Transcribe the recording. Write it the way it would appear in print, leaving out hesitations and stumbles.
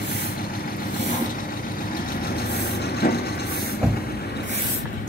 (no speech)